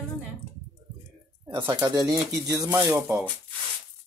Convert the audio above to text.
Né? Essa cadelinha aqui desmaiou, Paula.